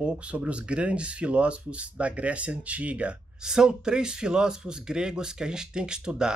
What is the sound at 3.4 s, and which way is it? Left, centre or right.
Speech, centre.